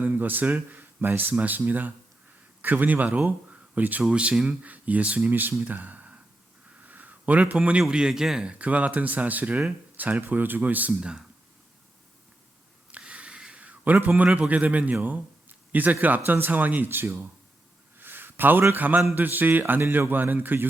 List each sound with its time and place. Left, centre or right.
0.0 s speech: right
4.0 s speech: right
5.3 s speech: right
5.6 s speech: right
6.8 s a sound: right
7.5 s a man's voice: right
8.4 s speech: right
13.1 s a sound: right
14.3 s a man's voice: right
18.0 s a sound: right
18.7 s speech: right